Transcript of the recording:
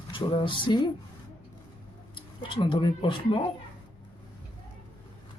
চলে আসছি রচনাধর্মী প্রশ্ন।